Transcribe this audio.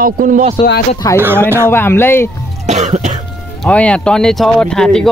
कुन बस आएको थाहै भएन अब हामीलाई। अब यहाँ टन्नै छ ठाँटीको।